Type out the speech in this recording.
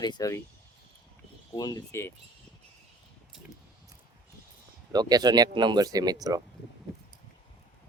સવી કુંડ છે. લોકેશન એક નંબર છે મિત્રો.